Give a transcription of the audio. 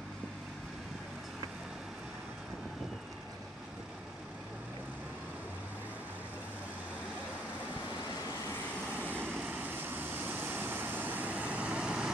(no speech)